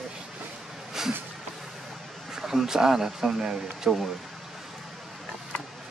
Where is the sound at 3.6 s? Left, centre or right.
Centre.